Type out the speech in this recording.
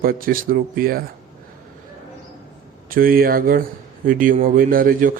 25 રૂપિયા. જોઈએ આગળ, વિડીયોમાં બન્યા રહેજો.